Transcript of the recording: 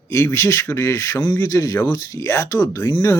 এই বিশেষ করে সঙ্গীতের জগৎটি এত দৈন্য।